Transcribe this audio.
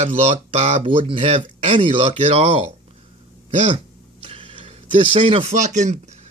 Luck, Bob wouldn't have any luck at all. Yeah. This ain't a fucking.